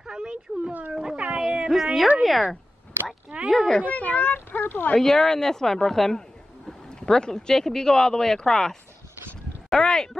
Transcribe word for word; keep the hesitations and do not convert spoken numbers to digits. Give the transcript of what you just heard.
Coming tomorrow. Who's, you're here. What? You're here. You're on purple. Oh, you're in this one, Brooklyn. Brooklyn, Jacob, you go all the way across. All right.